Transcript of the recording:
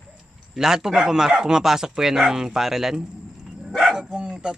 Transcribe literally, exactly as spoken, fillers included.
Lahat po papama- pumapasok po yan ng paaralan? Ito pong.